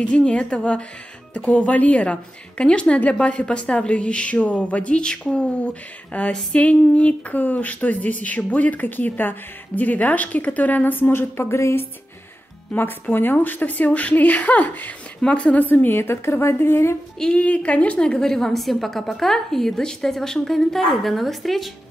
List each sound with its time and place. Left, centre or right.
0.0 s speech: left
12.7 s speech: left
15.7 s a woman's voice: left
17.2 s a woman's voice: left; by 21.6 s centre